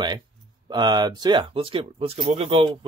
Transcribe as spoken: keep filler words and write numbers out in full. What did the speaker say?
Uh, so yeah, let's get, let's go, we'll go.